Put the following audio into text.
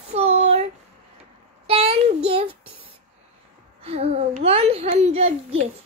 4, 10 gifts, 100 gifts.